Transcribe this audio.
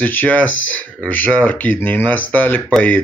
Сейчас жаркие дни настали, поэтому.